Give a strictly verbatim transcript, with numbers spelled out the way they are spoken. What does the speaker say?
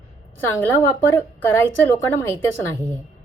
चांगला वापर करायचं लोकांना माहीतच नाही आहे.